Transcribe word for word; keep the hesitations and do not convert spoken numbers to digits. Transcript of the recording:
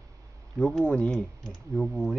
요 부분이, 예, 요 부분이.